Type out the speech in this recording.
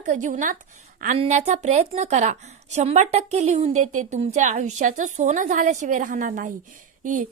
जीवनात आणण्याचा प्रयत्न करा. 100% लिहून देते, तुमच्या आयुष्याचं सोनं झाल्याशिवाय राहणार नाही.